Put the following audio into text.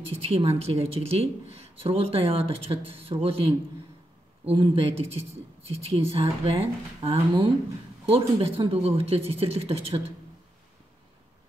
Цэцгийн мандлыг ажиглая. Сургуульдаа яваад очиход сургуулийн өмнө байдаг цэцгийн саад байна. А мөн хөөрхөн бяцхан дүүгээ хөтлөөд цэцэрлэгт очиход.